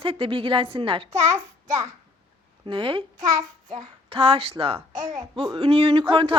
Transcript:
Et de bilgilensinler. Taşla. Ne? Taşla. Taşla. Evet. Bu unicorn.